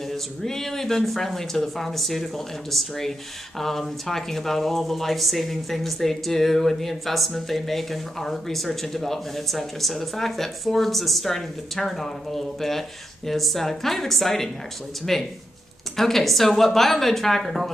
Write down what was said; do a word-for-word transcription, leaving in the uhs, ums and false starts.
Has really been friendly to the pharmaceutical industry, um, talking about all the life-saving things they do and the investment they make in our research and development, et cetera. So the fact that Forbes is starting to turn on them a little bit is uh, kind of exciting, actually, to me. Okay, so what BioMedTracker normally